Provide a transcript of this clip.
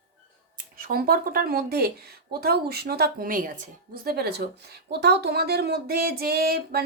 সম্পর্কটার মধ্যে কোথাও উষ্ণতা কমে গেছে, বুঝতে পেরেছো? কোথাও তোমাদের মধ্যে যে মানে।